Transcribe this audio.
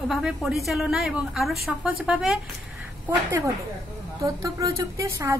ভাবে পরিচালনা এবং আরও সহজভাবে করতে হলে তথ্য প্রযুক্তির সাহায্য।